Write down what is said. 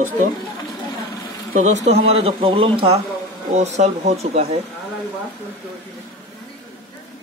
दोस्तों हमारा जो प्रॉब्लम था वो सॉल्व हो चुका है।